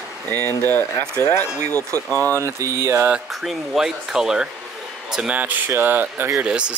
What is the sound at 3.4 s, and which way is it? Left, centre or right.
Speech, centre.